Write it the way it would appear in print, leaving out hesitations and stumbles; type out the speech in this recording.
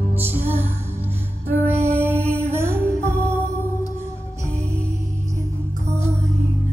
Brave and bold, paid in coin.